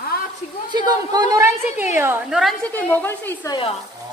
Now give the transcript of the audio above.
지금 그 노란색이에요. 노란색이 먹을 수 있어요.